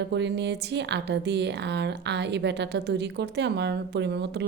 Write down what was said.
করে নিয়েছি আটা দিয়ে। আর এই ব্যাটারটা তৈরি করতে আমার পরিমাণ মতো।